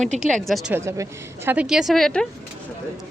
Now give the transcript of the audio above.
Automatically adjust হয়ে যাবে। সাথে কি আছে ভাই এটা?